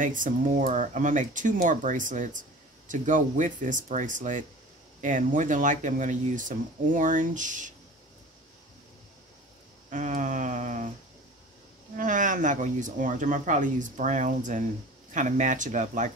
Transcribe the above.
Make some more. I'm going to make two more bracelets to go with this bracelet. And more than likely, I'm going to use some orange. I'm not going to use orange. I'm going to probably use browns and kind of match it up like